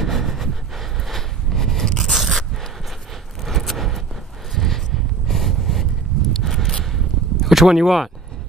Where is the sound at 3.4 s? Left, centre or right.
Centre.